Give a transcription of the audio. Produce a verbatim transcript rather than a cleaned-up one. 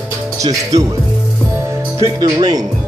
Just do it. Pick the ring.